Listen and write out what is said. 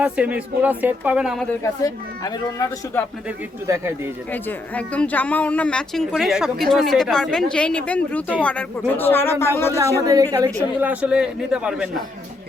সেমিস পুরো সেট পাবেন আমাদের কাছে। আমি রন্নাটা শুধু আপনাদেরকে একটু দেখাই দিয়ে যাই। এই যে একদম জামা ওড়না ম্যাচিং করে সবকিছু নিতে পারবেন। যেই নেবেন দ্রুত অর্ডার করবেন। সারা বাংলাদেশে আমাদের এই কালেকশনগুলো আসলে নিতে পারবেন না।